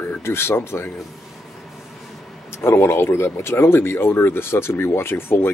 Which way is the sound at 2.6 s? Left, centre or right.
Left.